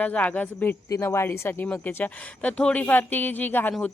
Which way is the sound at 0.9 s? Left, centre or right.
Left.